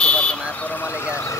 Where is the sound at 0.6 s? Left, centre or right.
Left.